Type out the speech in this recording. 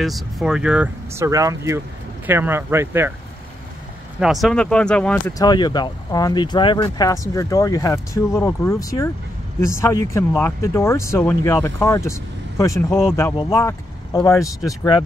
Is for your surround view camera right there. Now, some of the buttons I wanted to tell you about. On the driver and passenger door, you have two little grooves here. This is how you can lock the doors. So when you get out of the car, just push and hold, that will lock. Otherwise, just grab